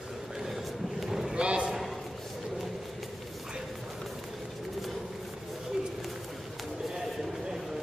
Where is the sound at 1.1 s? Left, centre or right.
Centre.